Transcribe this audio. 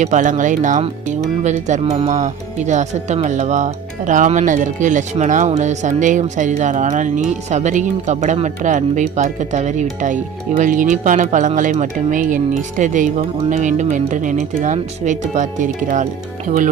பழங்களை நாம் உண்பது தர்மமா? இது அசுத்தம் அல்லவா? ராமன் அதற்கு, லட்சுமணா, உனது சந்தேகம் சரிதான். ஆனால் நீ சபரியின் கபடமற்ற அன்பை பார்க்க தவறிவிட்டாய். இவள் இனிப்பான பழங்களை மட்டுமே என் இஷ்ட தெய்வம் உண்ண வேண்டும் என்று நினைத்துதான் சுவைத்து பார்த்திருக்கிறாள். இவள்.